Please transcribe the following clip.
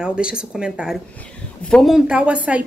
Deixa seu comentário. Vou montar o açaí.